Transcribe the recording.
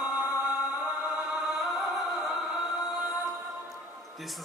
This is.